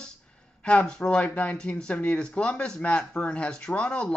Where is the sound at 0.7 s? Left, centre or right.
Centre.